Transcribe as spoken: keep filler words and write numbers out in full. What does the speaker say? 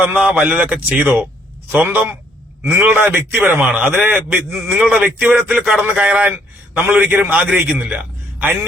വന്നാ വല്ലതൊക്കെ ചെയ്തോ, സ്വന്തം നിങ്ങളുടെ വ്യക്തിപരമാണ്. അതിനെ നിങ്ങളുടെ വ്യക്തിപരത്തിൽ കടന്ന് കയറാൻ നമ്മൾ ഒരിക്കലും ആഗ്രഹിക്കുന്നില്ല. അന്യ.